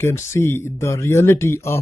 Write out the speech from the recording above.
can see the reality of